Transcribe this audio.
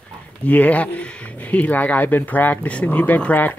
Yeah, he like, I've been practicing, you've been practicing.